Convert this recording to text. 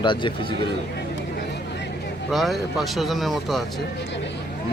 রাজ্যে ফিজিক্যাল? প্রায় 500 জনের মতো আছে।